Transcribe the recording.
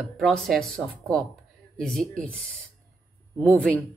The process of COP is moving.